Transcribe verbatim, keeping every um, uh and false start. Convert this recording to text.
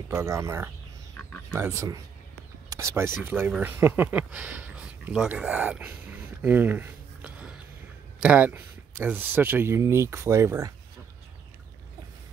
Bug on there. I had some spicy flavor. Look at that. Mm. That is such a unique flavor.